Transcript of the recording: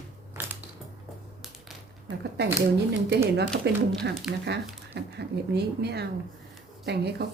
แล้วก็แต่งเอวนิดนึงจะเห็นว่าเขาเป็นมุมหักนะคะ หักหักแบบนี้ไม่เอา แต่งให้เขา